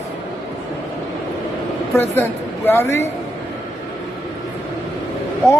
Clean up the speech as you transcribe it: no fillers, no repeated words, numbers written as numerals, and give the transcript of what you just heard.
President Buhari.